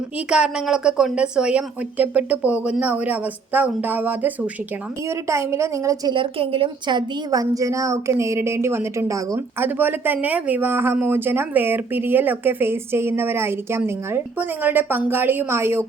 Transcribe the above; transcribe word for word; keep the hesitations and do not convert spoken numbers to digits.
ഈ കാരണങ്ങളൊക്കെ കൊണ്ട് സ്വയം ഒറ്റപ്പെട്ടു പോകുന്ന ഒരു അവസ്ഥ ഉണ്ടാവാതെ സൂക്ഷിക്കണം. ഈ ഒരു ടൈമിൽ നിങ്ങൾ ചിലർക്കെങ്കിലും ചതി, വഞ്ചന ഒക്കെ നേരിടേണ്ടി വന്നിട്ടുണ്ടാകും. അതുപോലെ തന്നെ വിവാഹമോചനം, വേർപിരിയൽ ഒക്കെ ഫേസ് ചെയ്യുന്നവരായിരിക്കാം നിങ്ങൾ. ഇപ്പോൾ നിങ്ങളുടെ പങ്കാളിയുമായോ